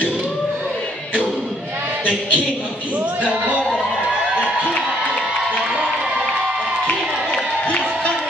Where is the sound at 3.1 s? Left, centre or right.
Right.